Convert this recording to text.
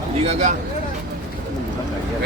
കാക്ക.